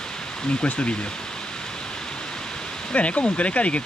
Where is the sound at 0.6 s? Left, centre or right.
Left.